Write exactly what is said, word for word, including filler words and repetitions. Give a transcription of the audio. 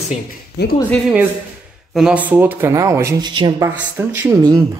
Sempre. Inclusive mesmo, no nosso outro canal, a gente tinha bastante mimo.